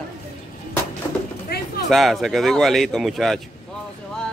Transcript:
O sea, se quedó igualito, muchacho.